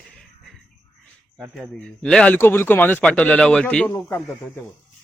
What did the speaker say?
काठी आधी. लय हलको बुलको माणूस पाठवलेला वरती. दोन काम करतो तेव्हा.